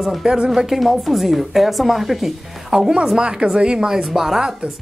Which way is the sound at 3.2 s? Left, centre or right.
Right.